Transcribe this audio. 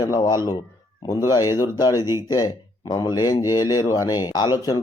వాళ్ళు ముందుగా ఎదురుదాడి దిగితే మమ్మల్ని ఏం చేయలేరు అనే ఆలోచన.